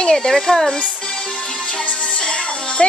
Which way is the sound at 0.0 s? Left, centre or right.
Left.